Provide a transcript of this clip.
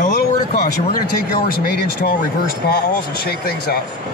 A little word of caution, we're going to take you over some 8-inch tall reversed potholes and shake things up.